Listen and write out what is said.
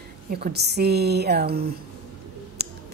You could see.